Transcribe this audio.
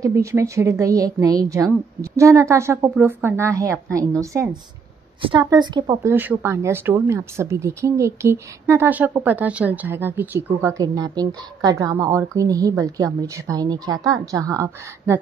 के बीच में छिड़ गई एक नई जंग, जहां नताशा को प्रूफ करना है अपना innocence. Star plus के popular show Pandya store में आप सभी देखेंगे कि नताशा को पता चल जाएगा कि चीकू का किडनैपिंग का ड्रामा और कोई नहीं बल्कि अमरीश भाई ने किया था, जहां अब।